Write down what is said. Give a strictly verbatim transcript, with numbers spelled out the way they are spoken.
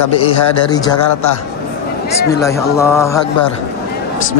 K B I H dari Jakarta. Bismillahirrahmanirrahim.